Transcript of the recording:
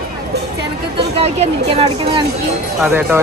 ചെനക്കത്തൂർക്കാവിക്ക് വന്നിരിക്കണം, അവിടേക്ക് കാണിക്ക്. അതെ കേട്ടോ.